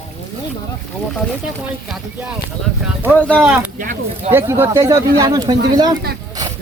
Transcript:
ও দা, এ কি করতে চাইছো তুমি এখন সন্ধ্যে বেলা?